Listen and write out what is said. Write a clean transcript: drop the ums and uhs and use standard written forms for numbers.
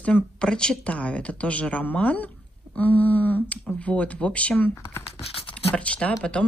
Прочитаю. Это тоже роман. Вот, в общем, прочитаю, потом.